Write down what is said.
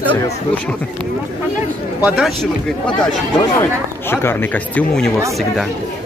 Подальше, вы говорите, подальше. Шикарный костюм у него всегда.